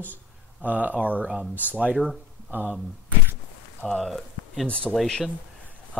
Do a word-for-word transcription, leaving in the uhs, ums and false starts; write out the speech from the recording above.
Uh, our um, slider um, uh, installation.